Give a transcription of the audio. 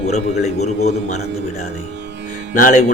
உறவுகளை ஒருபோதும் மறந்து விடாதே. நாளை.